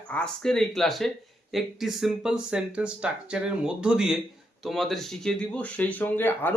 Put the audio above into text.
আজকের এই ক্লাসে একটি সিম্পল সেন্টেন্স স্ট্রাকচারের মধ্য দিয়ে তোমাদের শিখিয়ে দিব। সেই সঙ্গে আরও।